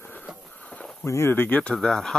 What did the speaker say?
We needed to get to that